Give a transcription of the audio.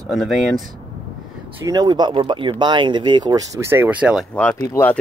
On the vans. So you know you're buying the vehicle we say we're selling. A lot of people out there.